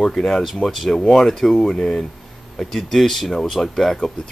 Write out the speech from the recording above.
Working out as much as I wanted to, and then I did this, and I was like back up to